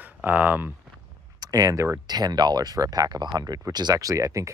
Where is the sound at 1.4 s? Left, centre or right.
Right.